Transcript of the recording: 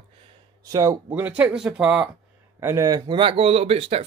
So we're going to take this apart, and we might go a little bit step